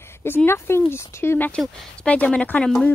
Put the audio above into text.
There's nothing, just two metal spades. I'm going to kind of move.